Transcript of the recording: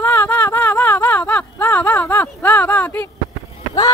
வா வா வா வா வா வா வா வா வா வா வா.